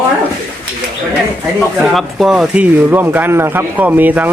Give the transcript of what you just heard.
นะครับก็ที่อยู่ร่วมกันนะครับ ก็มีทั้ง